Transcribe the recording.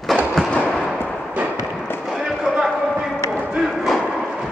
Tylko taką piłką, tylko.